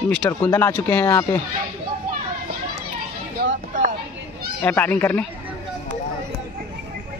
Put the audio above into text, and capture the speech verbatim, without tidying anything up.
Mister Kundan आ चुके हैं यहाँ पे एम्पायरिंग करने।